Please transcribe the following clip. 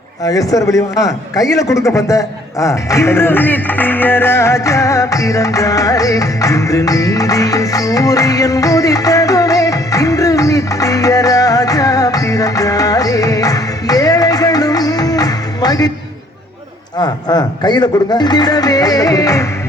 Yes sir வெளியே கையில கொடுங்க பந்த. இன்று நித்திய ராஜா பிறந்தாரே, இன்று நீதியின் சூரியன் உதித்ததுவே, இன்று நித்திய ராஜா பிறந்தாரே, ஏழைகளும் கையில கொடுங்க. மகிழ்ந்திடவே.